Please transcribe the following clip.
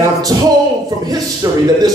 I'm told from history that this